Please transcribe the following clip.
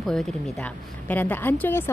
보여드립니다. 베란다 안쪽에서.